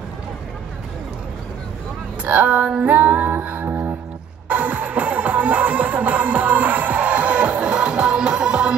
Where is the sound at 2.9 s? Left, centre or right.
Right.